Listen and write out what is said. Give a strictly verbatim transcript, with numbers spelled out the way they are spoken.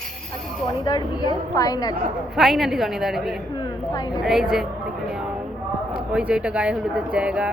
আচ্ছা, জনিদার বিয়ে finally. Finally জনিদার বিয়ে। হুম, ফাইনালি। আর এই যে দেখে নাও, ওই যে ওইটা গায়ে হলুদের জায়গা।